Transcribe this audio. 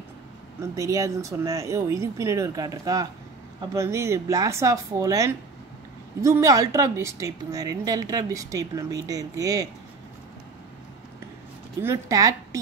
நான் தெரியாதுன்னு சொன்னேன். ஐயோ, இதுக்கு பின்னாடி ஒரு கார்டு இருக்கா? அப்போ வந்து இது பிளாஸ் ஆஃப் ஃபோலன். இதுவுமே அல்ட்ரா பீஸ்ட் டைப்புங்க. ரெண்டு ultra Beast type நம்மகிட்ட இருக்குது. இன்னும் டேக்.